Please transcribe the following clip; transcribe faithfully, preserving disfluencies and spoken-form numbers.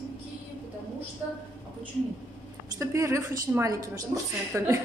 Потому что... А почему? Что перерыв очень маленький между пациентами.